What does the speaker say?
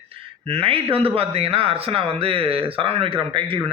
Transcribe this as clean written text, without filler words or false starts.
Night வந்து பார்த்தீங்கன்னா அர்ச்சனா வந்து சரவணன் விக்ரம் டைட்டில்.